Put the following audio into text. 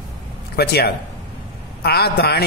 પછી આ ધાણી.